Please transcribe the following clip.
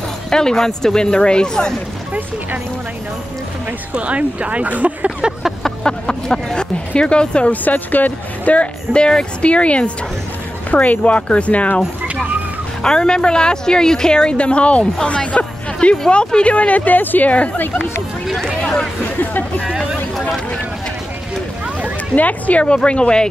Ellie wants to win the race. If I see anyone I know here from my school, I'm diving. Your goats are such good. They're experienced parade walkers now. Yeah. I remember last year you carried them home. Oh my gosh. You won't be doing it this year. I was like, we should bring it. Next year we'll bring a wagon.